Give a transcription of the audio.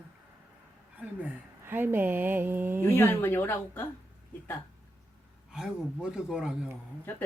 할매. 할매. 윤희 할머니 오라고 할까? 이따. 아이고, 뭐 거라요.